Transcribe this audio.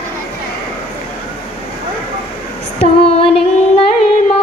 സ്ഥാനങ്ങൾ.